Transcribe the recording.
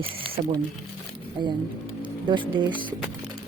Sabon. Ayan. Dos days.